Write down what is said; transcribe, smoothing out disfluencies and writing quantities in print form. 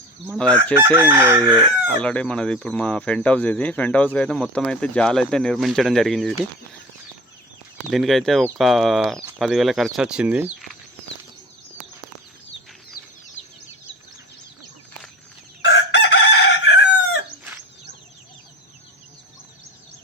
మనది వచ్చేసి ఇంకో ఇది ఆల్రెడీ మనది ఇప్పుడు మా పెంట్ హౌస్. ఇది పెంట్ హౌస్కి అయితే మొత్తం అయితే జాల అయితే నిర్మించడం జరిగింది. ఇది దీనికైతే ఒక 10,000 ఖర్చు వచ్చింది.